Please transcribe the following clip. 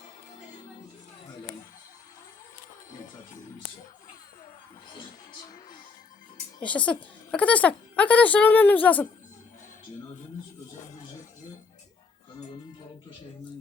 Hala beni takip edebilirsin. Yaşasın. Arkadaşlar, arkadaşlar, ölmememiz lazım. Cenazeniz özel bir jetle Kanada'nın Toronto şehrinden.